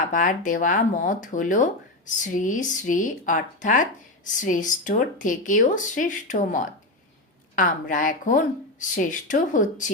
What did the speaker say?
বাবার দেওয়া মত হল শ্রী শ্রী, অর্থাৎ শ্রেষ্ঠর থেকেও শ্রেষ্ঠ মত। আমরা এখন শ্রেষ্ঠ হচ্ছি।